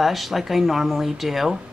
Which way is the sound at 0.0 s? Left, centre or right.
Centre.